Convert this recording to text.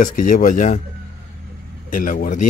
Que lleva ya el aguardiente.